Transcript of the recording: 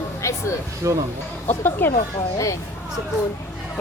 아이스. 시원한 거. 어떻게 먹어요? 네, 10분.